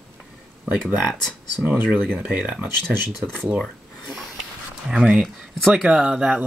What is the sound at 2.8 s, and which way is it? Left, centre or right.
Speech, centre.